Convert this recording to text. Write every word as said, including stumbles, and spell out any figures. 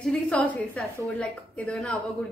Chili sauce వేసా. So like ఏదైనా అవ్వకూడదు.